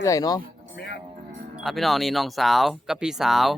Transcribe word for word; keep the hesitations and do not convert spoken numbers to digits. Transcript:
เอื้อยเนาะ อ่ะพี่น้องนี่น้องสาวกับพี่สาว